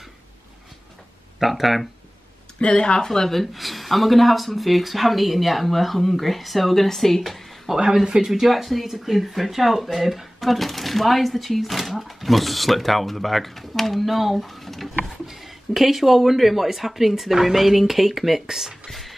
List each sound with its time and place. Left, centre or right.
1.4 s speech: centre
2.6 s speech: left
3.1 s speech: centre
7.7 s speech: centre
8.3 s speech: centre
15.0 s speech: centre
18.9 s music: centre